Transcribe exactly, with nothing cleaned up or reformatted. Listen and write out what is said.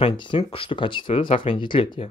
Сохранить етсең, күшті качествода сохранить етіледі, иә.